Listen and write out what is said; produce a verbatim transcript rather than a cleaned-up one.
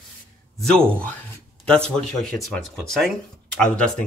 So, das wollte ich euch jetzt mal kurz zeigen. Also das Ding.